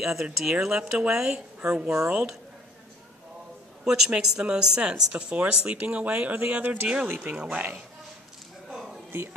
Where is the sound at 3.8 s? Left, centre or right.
Centre.